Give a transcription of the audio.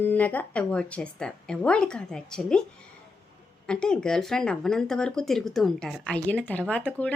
చిన్నగా అవాయిడ్ చేస్తారు. అవాయిడ్ కాదు యాక్చువల్లీ, అంటే గర్ల్ ఫ్రెండ్ అవ్వనంత వరకు తిరుగుతూ ఉంటారు. అయిన తర్వాత కూడా.